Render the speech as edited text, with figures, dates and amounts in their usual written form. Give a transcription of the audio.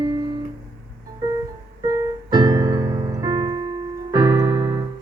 (no speech)